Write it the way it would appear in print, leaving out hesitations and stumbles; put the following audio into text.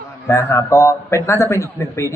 นะครับ ก็เป็นน่าจะเป็นอีกหนึ่งปีที่